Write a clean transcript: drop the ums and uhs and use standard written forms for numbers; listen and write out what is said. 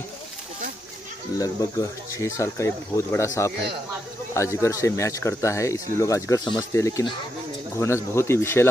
लगभग 6 साल का ये बहुत बड़ा सांप है, अजगर से मैच करता है, इसलिए लोग अजगर समझते हैं, लेकिन घोनस बहुत ही विषैला।